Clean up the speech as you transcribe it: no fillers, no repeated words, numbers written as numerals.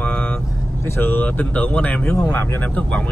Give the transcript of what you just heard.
Cái sự tin tưởng của anh em, Hiếu không làm cho anh em thất vọng.